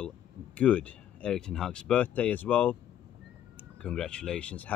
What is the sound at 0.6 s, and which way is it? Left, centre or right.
Speech, centre.